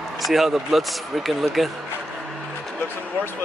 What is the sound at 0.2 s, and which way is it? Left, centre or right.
Speech, centre.